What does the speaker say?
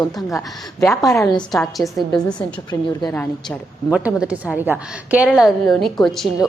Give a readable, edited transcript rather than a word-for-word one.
సొంతంగా వ్యాపారాలను స్టార్ట్ చేసి బిజినెస్ ఎంటర్ప్రెన్యూర్గా రాణించాడు. మొట్టమొదటిసారిగా కేరళలోని కొచ్చిన్లో